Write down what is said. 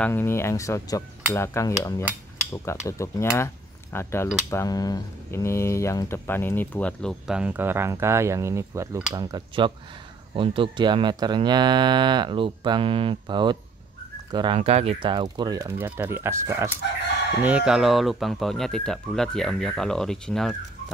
Ini engsel jok belakang ya Om ya. Buka tutupnya, ada lubang ini yang depan ini buat lubang ke rangka, yang ini buat lubang ke jok. Untuk diameternya lubang baut ke rangka kita ukur ya Om ya, dari as ke as. Ini kalau lubang bautnya tidak bulat ya Om ya, kalau original.